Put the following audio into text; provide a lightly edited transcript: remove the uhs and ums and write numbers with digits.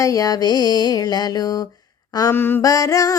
వేళలో అంబరా.